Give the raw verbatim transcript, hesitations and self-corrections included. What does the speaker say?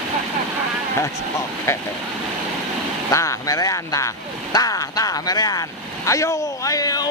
Oke. Tah, merean tah. Tah, tah, merean. Ayo, ayo.